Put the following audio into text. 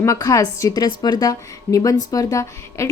એમાં ખાસ ચિત્ર સ્પર્ધા, નિબંધ સ્પર્ધા.